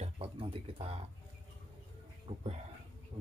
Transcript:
Dapat nanti kita rubah.